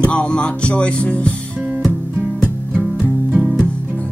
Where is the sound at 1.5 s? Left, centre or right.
Right.